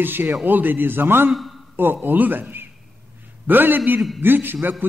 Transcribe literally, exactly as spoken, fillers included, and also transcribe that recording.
Bir şeye ol dediği zaman o oluverir. Böyle bir güç ve